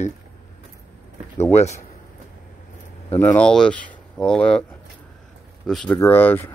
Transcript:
The width. And then all this, all that. This is the garage.